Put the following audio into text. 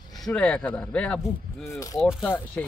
Şuraya kadar veya bu orta şey.